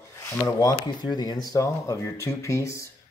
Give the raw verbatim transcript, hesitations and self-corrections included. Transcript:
I'm gonna walk you through the install of your two-piece